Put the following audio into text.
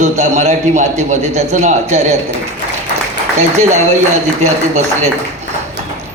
होता मराठी मातेमध्ये, त्याचं नाव आचार्य अत्रे. त्यांचे जावई आज इथे आता बसलेत.